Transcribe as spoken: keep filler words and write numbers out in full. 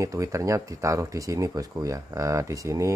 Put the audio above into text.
Tweeternya ditaruh di sini bosku ya. Nah, di sini.